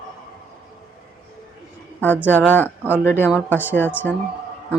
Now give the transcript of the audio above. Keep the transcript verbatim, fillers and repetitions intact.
আর যারা অলরেডি আমার পাশে আছেন।